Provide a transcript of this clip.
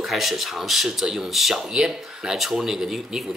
开始尝试着用小烟来抽那个尼古。